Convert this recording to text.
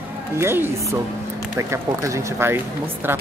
E é isso. Daqui a pouco a gente vai mostrar.